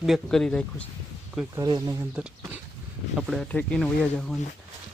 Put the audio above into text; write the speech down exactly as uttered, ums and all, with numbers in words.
Back કરી રાખ્યું છે, કોઈ ઘરે નહીં અંદર. આપણે આ ઠેકીને વયા જાવ અંદર.